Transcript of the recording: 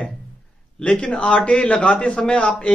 लेकिन आरटीआई लगाते समय आप